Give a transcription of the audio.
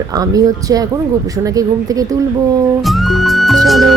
আমি হচ্ছে এখন গোপুসোনাকে ঘুম থেকে তুলবো। চলো।